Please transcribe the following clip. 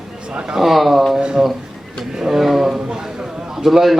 ಏನು, ಜುಲೈ.